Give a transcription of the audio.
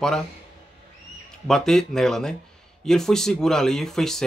Para bater nela, né? E ele foi seguro ali, fez certo.